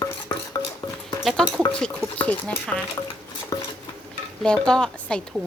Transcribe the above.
แล้วก็คลุกคลิกคลุกคลิกนะคะ แล้วก็ใส่ถุง